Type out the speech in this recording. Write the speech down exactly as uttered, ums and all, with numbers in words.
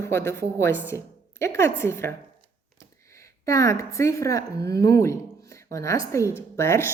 Приходив у гості. Яка цифра? Так, цифра нуль. Вона стоїть першою.